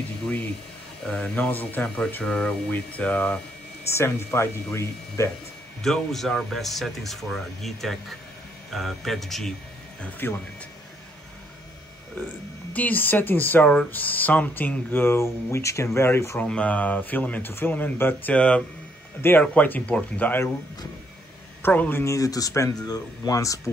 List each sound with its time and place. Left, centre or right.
1.0 s speech: centre
2.2 s speech: centre
3.9 s speech: left
5.8 s speech: centre
10.0 s speech: left
12.7 s speech: left
16.3 s speech: centre
21.6 s speech: left
22.0 s speech: left